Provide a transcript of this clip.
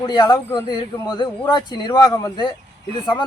கூடிய அளவுக்கு வந்து இருக்கும்போது ஊராட்சி நிர்வாகம் வந்து இது சம்பந்த.